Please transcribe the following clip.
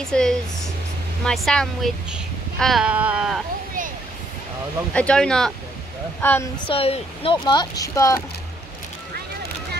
My sandwich, a donut. So not much, but.